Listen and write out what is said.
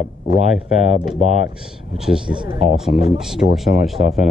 Ryfab box, which is awesome. You can store so much stuff in